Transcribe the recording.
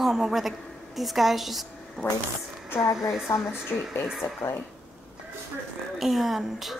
Oklahoma, where these guys just drag race on the street, basically. And